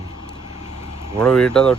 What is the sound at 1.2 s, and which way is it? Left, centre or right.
Speech, centre.